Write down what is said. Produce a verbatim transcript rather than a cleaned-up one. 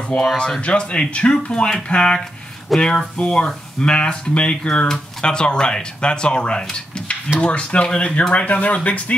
So just a two-point pack there for Mask Maker. That's all right. That's all right. You are still in it. You're right down there with Big Steve.